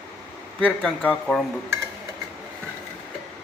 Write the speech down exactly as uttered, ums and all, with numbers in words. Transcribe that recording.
பீர்க்கங்காய் குழம்பு.